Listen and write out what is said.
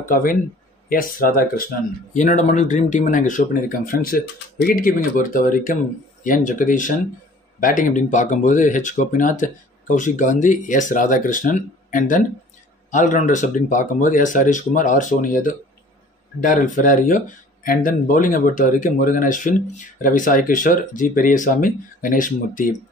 Kavin, S Radhakrishnan. என்னோட model dream டீமை நான் இங்கே ஷோ பண்ணியிருக்கேன் ஃப்ரெண்ட்ஸ். விக்கெட் கீப்பிங்கை பொறுத்த வரைக்கும் என் ஜெகதீஷன், பேட்டிங் அப்படின்னு பார்க்கும்போது H Gopinath, Kaushik Gandhi, S Radhakrishnan. And then allrounders அப்படின்னு பார்க்கும்போது S Harishkumar, R Sonu Yadav, Daryl Ferrario. And then பவுலிங்கை பொறுத்த வரைக்கும் முருகன் அஸ்வின், ரவி சாய் கிஷோர், ஜி பெரியசாமி, கணேஷ் மூர்த்தி.